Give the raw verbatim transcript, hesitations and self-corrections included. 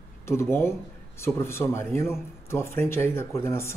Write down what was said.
Tudo bom? Sou o professor Marino, estou à frente aí da coordenação.